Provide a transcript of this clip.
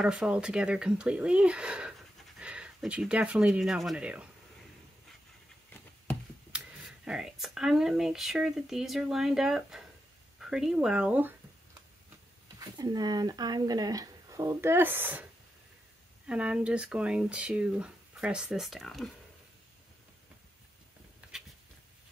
Waterfall together completely, which you definitely do not want to do. All right, so I'm going to make sure that these are lined up pretty well. And then I'm going to hold this and I'm just going to press this down.